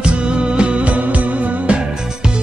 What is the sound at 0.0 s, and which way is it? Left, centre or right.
Music, right.